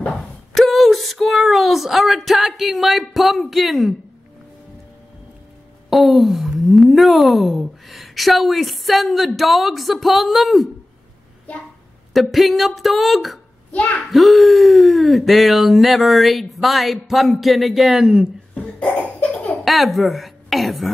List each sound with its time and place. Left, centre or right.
0.5 s speech: centre
5.9 s speech: centre
12.1 s speech: centre
18.5 s cough: centre
19.6 s speech: centre